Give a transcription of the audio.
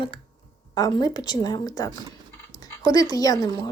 А ми починаємо так. Ходити я не можу.